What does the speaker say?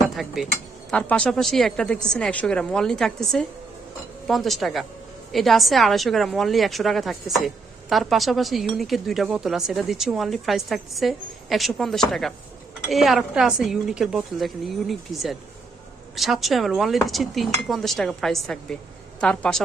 থাকবে। তার পাশাপাশি একটা দেখতেছেন 100 গ্রাম, অনলি থাকতেছে 50 টাকা। এটা আছে 250 গ্রাম, অনলি 100 টাকা থাকতেছে। তার পাশাপাশি ইউনিকের দুইটা বোতল আছে, এটা দিচ্ছি অনলি প্রাইস থাকতেছে 150 টাকা। এই আরেকটা আছে ইউনিকের বোতল, দেখেন unique design, 700 ml, only দিচ্ছি 350 টাকা প্রাইস থাকবে। তার পাশাপাশি।